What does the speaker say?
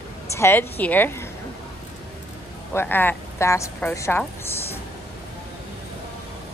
Ted here. We're at Bass Pro Shops.